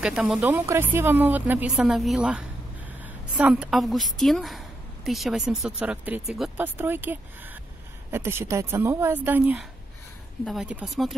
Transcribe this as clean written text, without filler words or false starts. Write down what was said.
К этому дому красивому вот написано вилла Сант-Августин, 1843 год постройки. Это считается новое здание. Давайте посмотрим.